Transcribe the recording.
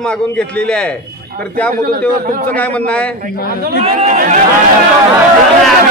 मागून घेतलेली आहे, तर त्या मुदतीवर तुमचं काय म्हणणं आहे?